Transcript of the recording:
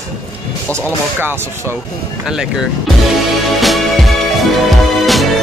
Was allemaal kaas of zo. En lekker.